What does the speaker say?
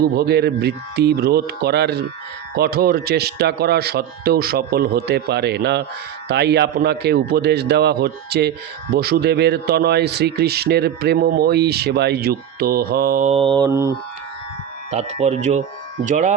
ভোগের বৃত্তি রোধ করার কঠোর চেষ্টা করা সত্ত্বেও সফল হতে পারে না। তাই আপনাকে উপদেশ দেওয়া হচ্ছে, বসুদেবের তনয় শ্রীকৃষ্ণের প্রেমময়ী সেবায় যুক্ত হন। তাৎপর্য: জড়া।